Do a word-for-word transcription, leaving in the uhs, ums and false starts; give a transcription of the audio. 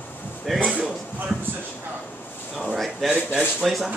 There you go. one hundred percent Chicago. All right, that, that explains the